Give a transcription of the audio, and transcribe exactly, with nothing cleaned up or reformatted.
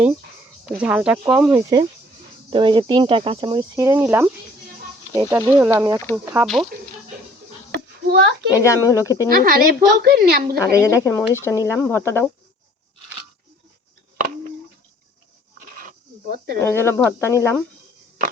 তো ঝালটা কম হয়েছে। তো এই যে তিনটা কাঁচামরিচ ছিঁড়ে নিলাম, এটা দিয়ে হলো আমি এখন খাবো। এই যে আমি হলো খেতে নিয়েছি। আর এই যে দেখেন মরিচটা নিলাম, ভর্তা দাও। এই যে হলো ভর্তা নিলাম।